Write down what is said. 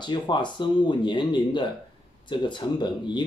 基化生物年龄的这个成本一。